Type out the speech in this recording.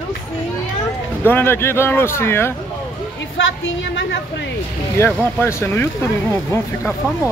Lucinha. Dona Neguinha e Dona Lucinha. E Fatinha mais na frente. E vão aparecer no YouTube, vão ficar famosos.